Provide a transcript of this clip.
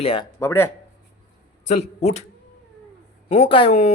बाबड्या, चल उठ. हो काय हो?